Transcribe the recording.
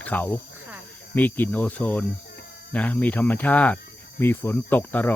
เขา ค่ะ มีกลิ่นโอโซน นะมีธรรมชาติ มีฝนตกตลอด